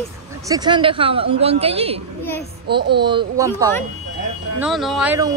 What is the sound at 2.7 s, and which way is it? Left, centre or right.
Speech, right.